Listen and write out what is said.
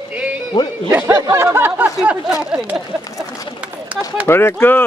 What? That was she projecting it. Where'd it go?